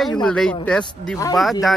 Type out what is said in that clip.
Yung latest, di ba?